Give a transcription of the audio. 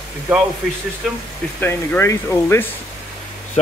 The goldfish system, 15 degrees, all this.